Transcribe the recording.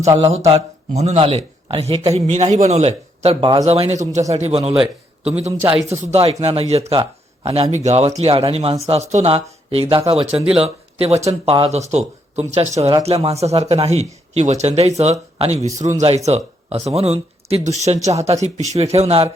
चालला होतात म्हणून आले. आणि हे काही मी नाही बनवलंय, तर बाळजाबाईने तुमच्यासाठी बनवलंय. तुम्ही तुमच्या आईचं सुद्धा ऐकणार नाहीयेत का? आणि आम्ही गावातली अडाणी माणसं असतो ना, एकदा का वचन दिलं ते वचन पाळत असतो. तुमच्या शहरातल्या माणसासारखं नाही की वचन द्यायचं आणि विसरून जायचं. असं म्हणून ती दुष्यंतच्या हातात ही पिशवी ठेवणार.